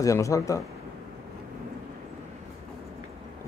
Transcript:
Ya no salta.